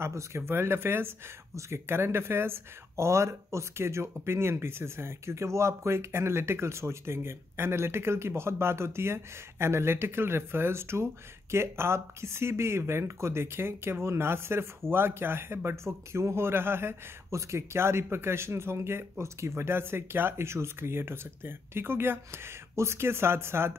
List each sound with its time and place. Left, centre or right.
0.0 s speech: right